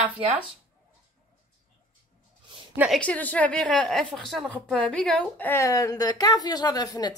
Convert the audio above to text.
Cavia's. Nou, ik zit dus weer even gezellig op Bigo. En de cavia's hadden even net.